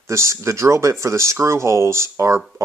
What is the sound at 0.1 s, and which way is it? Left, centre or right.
Speech, right.